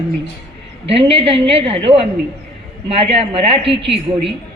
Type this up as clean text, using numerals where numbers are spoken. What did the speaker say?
आम्ही धन्य धन्य झालो आम्ही. माझ्या मराठीची गोडी.